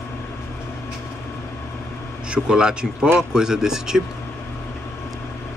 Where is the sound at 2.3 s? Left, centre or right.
Centre.